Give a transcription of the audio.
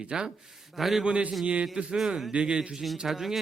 시작. 나를 보내신 이의 뜻은 내게 주신 자 중에.